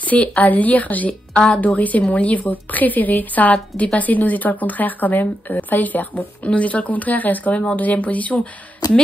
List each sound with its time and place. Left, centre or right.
0.0 s a woman's voice: left
1.3 s speech: left
1.8 s speech: left